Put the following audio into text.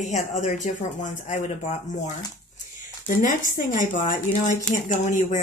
They had other different ones, I would have bought more. The next thing I bought, you know I can't go anywhere.